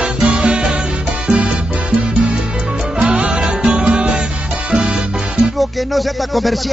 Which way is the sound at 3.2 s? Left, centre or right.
Right.